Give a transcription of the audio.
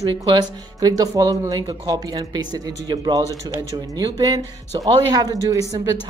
Request, click the following link, copy and paste it into your browser to enter a new PIN. So all you have to do is simply